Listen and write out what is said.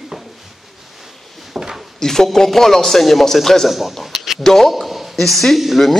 Il faut comprendre l'enseignement, c'est très important. Donc, ici, le